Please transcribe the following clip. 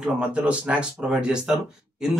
మధ్యలో snacks provide చేస్తారు.